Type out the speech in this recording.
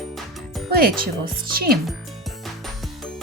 Печиво з чим?